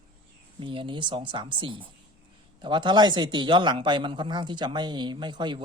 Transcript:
มีอันนี้ 2 3 4 แต่ว่าถ้าไล่สถิติย้อนหลังไปมันค่อนข้างที่จะไม่ค่อย